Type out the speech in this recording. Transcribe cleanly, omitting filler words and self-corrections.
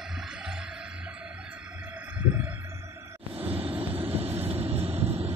(no speech)